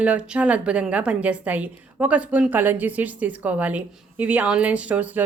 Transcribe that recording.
చాలా అద్భుతంగా పనిచేస్తాయి. ఒక స్పూన్ కలోంజీ సీడ్స్ తీసుకోవాలి. ఇవి ఆన్లైన్ స్టోర్స్లో.